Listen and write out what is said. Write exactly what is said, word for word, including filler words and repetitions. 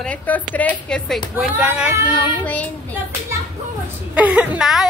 Con estos tres que se encuentran aquí. Nada.